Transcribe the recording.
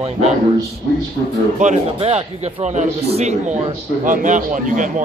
Going backwards. Riders, please prepare for But in the back, you get thrown out of the seat more on that one. You get more.